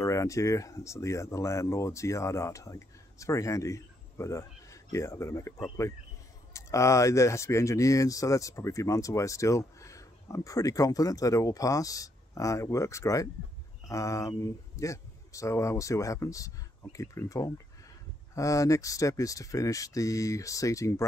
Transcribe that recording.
Around here, it's the landlord's yard art. It's very handy, but yeah, I've got to make it properly. That has to be engineered, so that's probably a few months away still. I'm pretty confident that it will pass. It works great. Yeah, so we'll see what happens. I'll keep you informed. Next step is to finish the seating.